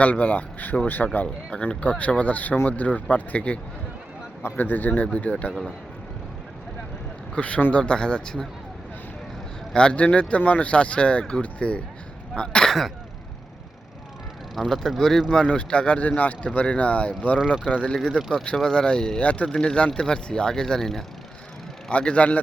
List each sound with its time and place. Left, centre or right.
0.0 s speech: left
4.5 s a man's voice: left
5.3 s speech: left
7.3 s speech: left
9.7 s speech: left
14.5 s speech: centre
15.3 s speech: left
18.5 s speech: centre
19.2 s speech: left; by 21.0 s centre
21.8 s speech: left